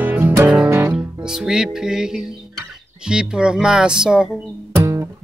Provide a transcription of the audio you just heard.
A sweet pea, keeper of my soul.